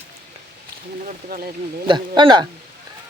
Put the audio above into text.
അങ്ങനെ കൊടുത്ത് കളയുന്നില്ലേ? ഇതാ, കണ്ടാ?